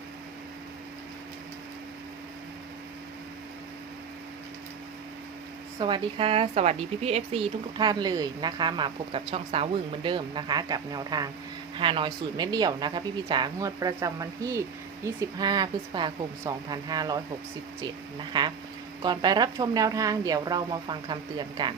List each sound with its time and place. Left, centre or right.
5.8 s speech: right
18.3 s speech: centre